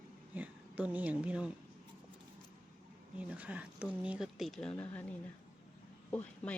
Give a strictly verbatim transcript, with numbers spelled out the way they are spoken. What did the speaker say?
เนี่ยต้นนี้อย่างพี่น้อง นี่นะคะ ต้นนี้ก็ติดแล้วนะคะนี่นะ โอ้ยไม่